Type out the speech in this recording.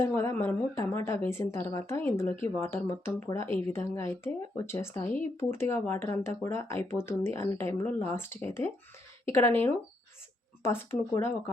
కదా, మనము టమాటా వేసిన తర్వాత ఇందులోకి వాటర్ మొత్తం కూడా ఈ విధంగా అయితే వచ్చేస్తాయి. పూర్తిగా వాటర్ అంతా కూడా అయిపోతుంది అన్న టైంలో లాస్ట్కి అయితే ఇక్కడ నేను పసుపును కూడా ఒక